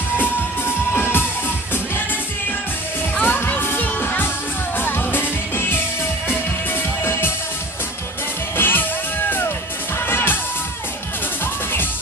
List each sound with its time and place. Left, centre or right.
0.2 s music: left
3.2 s music: left
8.5 s music: left
9.9 s music: left